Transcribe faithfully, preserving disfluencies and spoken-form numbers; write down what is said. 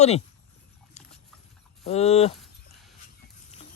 นี่ เออ